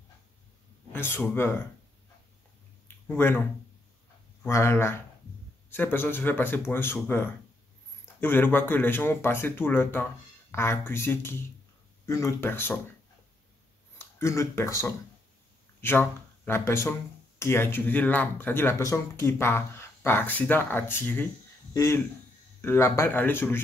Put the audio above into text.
Un sauveur. Vous voyez, non? Voilà. Cette personne se fait passer pour un sauveur. Et vous allez voir que les gens vont passer tout leur temps à accuser qui? Une autre personne. Une autre personne. Genre, la personne qui a utilisé l'arme, c'est-à-dire la personne qui par accident a tiré et la balle allait se loger.